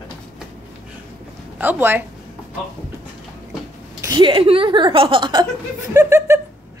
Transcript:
Oh boy. Oh. Getting rough.